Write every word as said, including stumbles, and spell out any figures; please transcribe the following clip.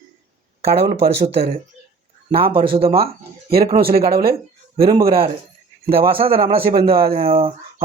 கடவுள் பரிசுத்தர், நான் பரிசுத்தமாக இருக்கணும்னு சொல்லி கடவுள் விரும்புகிறார். இந்த வசனத்தை நம்மளாம் செய்ய இந்த.